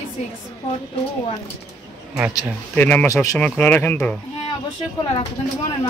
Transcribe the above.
6421। আচ্ছা, তো এই নাম্বার সবসময় খোলা রাখেন তো? হ্যাঁ, অবশ্যই খোলা রাখবো, কিন্তু মনের।